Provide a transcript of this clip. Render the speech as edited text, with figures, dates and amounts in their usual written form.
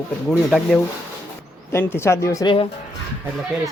ઉપર ગુણિયું ઢાંકી દેવું. 3થી 7 દિવસ રહે એટલે કેરી.